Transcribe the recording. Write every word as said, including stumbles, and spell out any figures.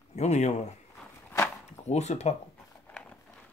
Junge, Junge. Große Packung.